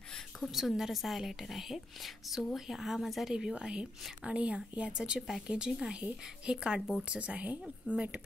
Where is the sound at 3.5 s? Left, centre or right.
Right.